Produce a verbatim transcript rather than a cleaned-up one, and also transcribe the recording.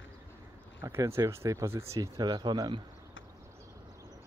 A kręcę już z tej pozycji telefonem.